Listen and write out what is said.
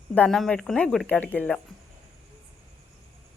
దండం పెట్టుకునే గుడికాడికి వెళ్ళాం.